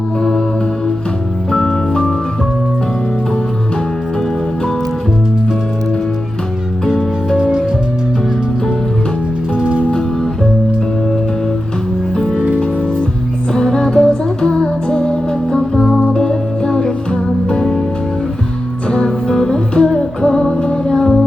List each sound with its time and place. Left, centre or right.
0.2 s music: centre
7.3 s music: centre
12.1 s music: centre
13.5 s music: centre
18.9 s music: centre